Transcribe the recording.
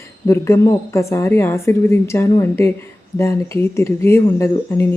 దుర్గమ్మ ఒక్కసారి ఆశీర్వదించాను అంటే దానికి తిరుగే ఉండదు అని.